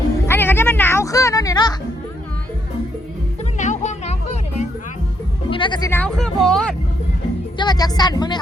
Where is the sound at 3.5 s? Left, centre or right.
Left.